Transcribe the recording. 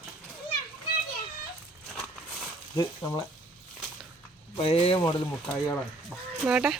ഇത് നമ്മളെ പഴയ മോഡൽ മുട്ടായികളാണ്. നോട്ടെ.